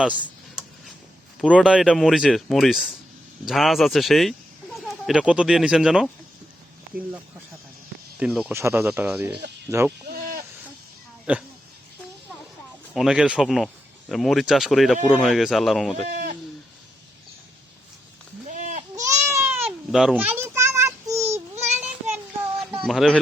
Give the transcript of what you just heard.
পুরোটা এটা মরিচের মরিচ ঝাঁজ আছে সেই। এটা কত দিয়ে নিছেন জানো? 3,07,000। 3,07,000 টাকা দিয়ে। যাই হোক, অনেকের স্বপ্ন মরিচ চাষ করে এটা পূরণ হয়ে গেছে আল্লাহর রহমতে। দারুণ। মারে।